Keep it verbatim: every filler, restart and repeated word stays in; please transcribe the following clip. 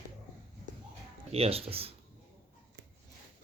কি আসতেছে?